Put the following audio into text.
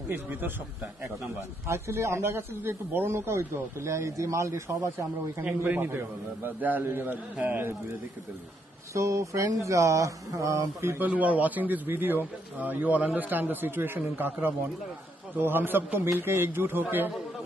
ভিতর সবটা এক নাম্বার। অ্যাকচুয়ালি আমরা কাছে যদি একটু বড় নৌকা হইতো, তাহলে এই যে মাল যে সব আছে আমরা ওইখানে নিতে পারবো। So friends, people who are watching this video, you all understand the situation in Kakrabon. तो हम सबको मिलके एकजुट होके।